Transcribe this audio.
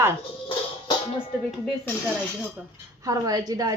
मस्तपैकी बेसन करायचे हो का. हरभऱ्याची डाळ.